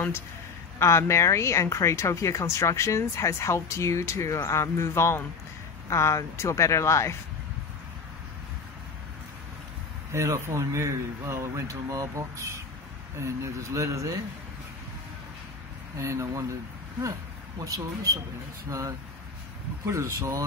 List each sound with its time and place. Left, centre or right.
0.7 s speech: left
10.1 s speech: right
16.0 s speech: right
17.6 s speech: right